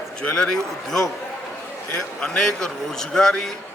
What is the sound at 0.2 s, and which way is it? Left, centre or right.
Speech, centre.